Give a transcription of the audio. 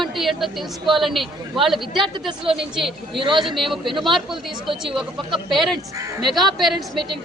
అంటే ఏంటో తెలుసుకోవాలని వాళ్ళ విద్యార్థి దశలో నుంచి ఈరోజు మేము పెనుమార్పులు తీసుకొచ్చి ఒక పక్క parents mega parents meeting.